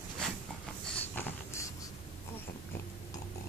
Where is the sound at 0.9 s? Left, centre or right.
Centre.